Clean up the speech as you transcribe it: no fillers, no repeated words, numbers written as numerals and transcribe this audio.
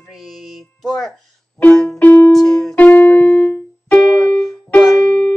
3, 4. 1, 2, 3, 4. 1.